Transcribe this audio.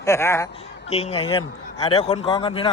เก่งไงเงิน เดี๋ยวขนของกันพี่น้อง